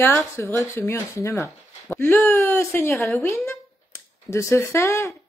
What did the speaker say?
Car c'est vrai que c'est mieux un cinéma. Le Seigneur Halloween, de ce fait,